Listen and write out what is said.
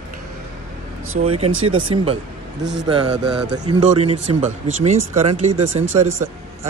So you can see the symbol. This is the indoor unit symbol, which means currently the sensor is